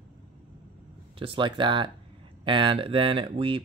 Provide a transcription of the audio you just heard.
Just like that. And then we